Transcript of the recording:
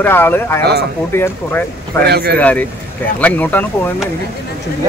ഒരാള് അയാളെ സപ്പോർട്ട് ചെയ്യാൻ കുറെ ഫാൻസുകാര്. കേരളം എങ്ങോട്ടാണ് പോകുന്നതെന്ന് എനിക്ക് ചിന്തിക്കാൻ.